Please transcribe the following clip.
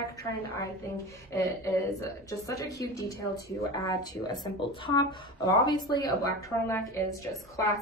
Trend. I think it is just such a cute detail to add to a simple top. Obviously, a black turtleneck is just classic.